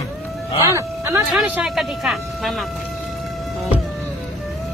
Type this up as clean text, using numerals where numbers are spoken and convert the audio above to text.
کڻ اما، کڻ شيء ڪڍي کا ماما کان.